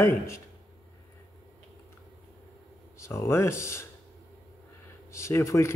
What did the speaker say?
Changed. So let's see if we